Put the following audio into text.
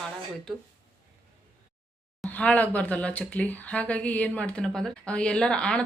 ಹಾಳಾಗೋಯ್ತು. ಹಾಳಾಗಬಾರ್ದಲ್ಲ ಚಕ್ಲಿ. ಹಾಗಾಗಿ ಏನು ಮಾಡ್ತೀನಪ್ಪ ಅಂದ್ರೆ ಎಲ್ಲರ ಆಣ.